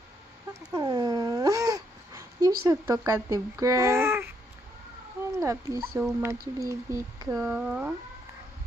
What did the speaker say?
Oh, you're so talkative, girl. I love you so much, baby ko.